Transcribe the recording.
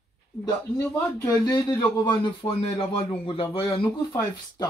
Ni va byelile loko va ni fonela valungu lavaya ni ku 5 star.